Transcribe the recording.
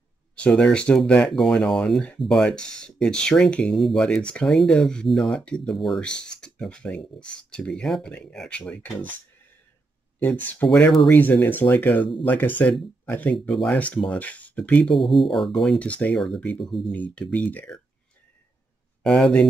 So there's still that going on, but it's shrinking, but it's kind of not the worst of things to be happening, actually, because it's, for whatever reason, it's like I said, I think the last month, the people who are going to stay are the people who need to be there. The